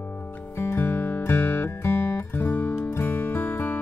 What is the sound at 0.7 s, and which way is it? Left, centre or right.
Music, left.